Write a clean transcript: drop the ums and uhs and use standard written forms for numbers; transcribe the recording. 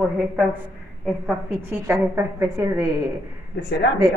Pues estas fichitas, estas especies de cerámica.